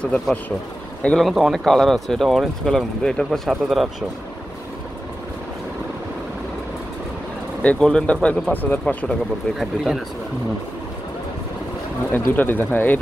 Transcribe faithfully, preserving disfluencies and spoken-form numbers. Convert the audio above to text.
হাজার পাঁচশো। এগুলো কিন্তু অনেক কালার আছে। এটা অরেঞ্জ কালার মধ্যে, এটার প্রাইস সাত হাজার আটশো। এই গোল্ডেনটার প্রাইসও পাঁচ হাজার পাঁচশো টাকা পড়বে এই খাটটা। হুম, এই দুটা ডিজাইন। হ্যাঁ।